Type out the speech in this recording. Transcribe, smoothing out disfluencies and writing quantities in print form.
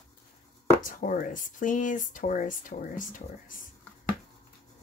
Taurus, please. Taurus, Taurus, Taurus.